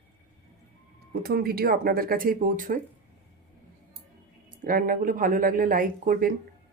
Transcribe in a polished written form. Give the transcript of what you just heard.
প্রথম ভিডিও আপনাদের কাছেই পৌঁছয়। রান্নাগুলো ভালো লাগলে লাইক করবেন।